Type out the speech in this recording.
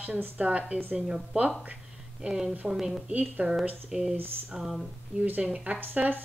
That is in your book, and forming ethers is using excess.